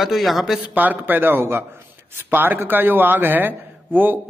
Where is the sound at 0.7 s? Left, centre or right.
Right.